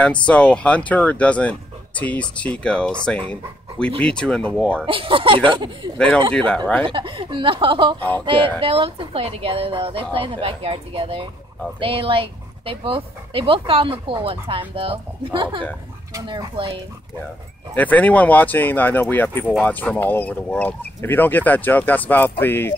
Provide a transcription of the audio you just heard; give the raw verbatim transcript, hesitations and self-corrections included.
And so Hunter doesn't tease Chico saying, "We beat you in the war." He do- they don't do that, right? No. Okay. They, they love to play together though. They play in the Okay. backyard together. Okay. They like they both they both found the pool one time though. Okay. When they were playing. Yeah. If anyone watching, I know we have people watch from all over the world. If you don't get that joke, that's about the